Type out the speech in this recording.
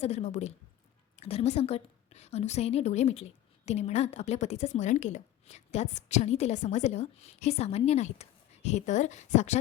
धर्म बुडेल. धर्मसंकट. अनुसयेने डोळे मिटले. तिने मनात आपल्या पतीचं स्मरण केलं. त्याच क्षणी तिला समजलं, हे सामान्य नाहीत. हे तर साक्षात.